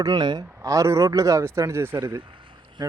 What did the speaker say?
రోడ్లని 6 రోడ్లుగా విస్తరణ చేశారు. ఇది.